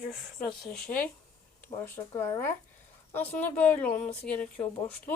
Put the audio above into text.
Şurası şey, boşluklar var. Aslında böyle olması gerekiyor boşluğu.